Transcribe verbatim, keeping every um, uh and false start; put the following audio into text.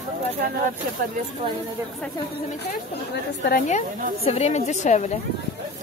Баклажаны вообще по две с половиной лир. Кстати, вот ты замечаешь, что вот в этой стороне все время дешевле.